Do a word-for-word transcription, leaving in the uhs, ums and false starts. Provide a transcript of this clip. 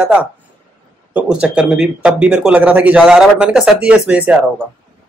था, तो उस चक्कर में भी तब भी मेरे को लग रहा था कि ज्यादा आ रहा है, बट मैंने कहा सर्दी है इस वजह से आ रहा होगा।